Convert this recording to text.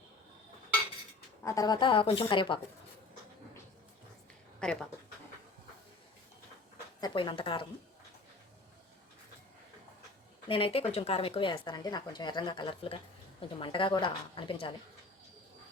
ఆ తర్వాత కొంచెం కరివేపాకు, సరిపోయినంత కారం. నేనైతే కొంచెం కారం ఎక్కువ వేస్తానండి, నాకు కొంచెం ఎర్రంగా కలర్ఫుల్గా కొంచెం మంటగా కూడా అనిపించాలి.